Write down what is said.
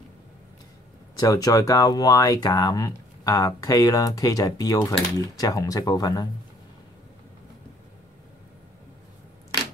就再加 y 減啊 k 啦，k 就係 b over 2，即係紅色部分啦。